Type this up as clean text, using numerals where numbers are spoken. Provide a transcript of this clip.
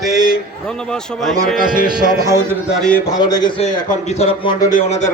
ধন্যবাদ সবাইকে। আমার কাছে সব হাউসের দাঁড়িয়ে ভালো লেগেছে। এখন বিচারক মন্ডলী ওনাদের।